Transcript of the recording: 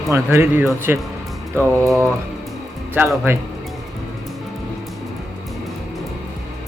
પણ ધરી દીધો છે. તો ચાલો ભાઈ.